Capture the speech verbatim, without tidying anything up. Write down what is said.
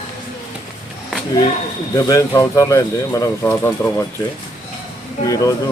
ఈ డెబ్బై ఎనిమిది సంవత్సరాలు అయింది మనకు స్వాతంత్రం వచ్చి. ఈరోజు.